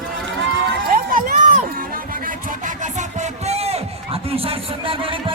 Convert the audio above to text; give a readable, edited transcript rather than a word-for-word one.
बघा छोटा कसा पळतो, अतिशय सुंदर जोडी.